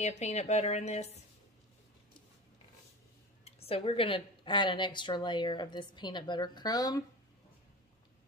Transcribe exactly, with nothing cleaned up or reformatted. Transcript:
Of peanut butter in this. So we're gonna add an extra layer of this peanut butter crumb.